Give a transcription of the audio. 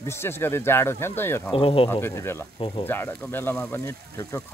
विशेष गरी जाडो थियो नि त यो ठाउँमा त्यति बेला। जाडोको बेलामा पनि ठुकठुक।